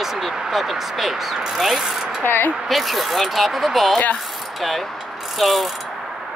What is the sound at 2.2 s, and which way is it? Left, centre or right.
Speech, left.